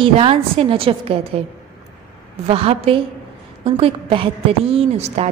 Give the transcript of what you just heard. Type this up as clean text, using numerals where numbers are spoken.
Iran से Najaf गए थे। वहाँ पे उनको एक बेहतरीन उस्ताद।